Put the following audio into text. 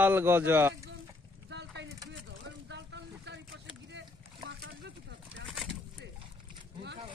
গজা।